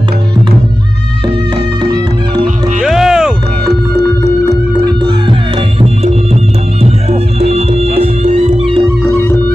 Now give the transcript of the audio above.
Yo.